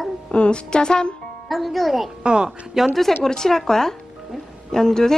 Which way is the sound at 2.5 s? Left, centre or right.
Centre.